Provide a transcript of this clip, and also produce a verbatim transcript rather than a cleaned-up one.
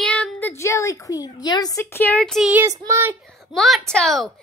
Am the Jelly Queen. Your security is my motto.